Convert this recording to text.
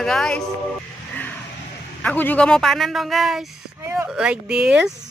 Guys, aku juga mau panen dong, guys. Ayo. Like this.